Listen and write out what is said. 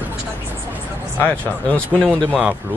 Așa, îmi spune unde mă aflu.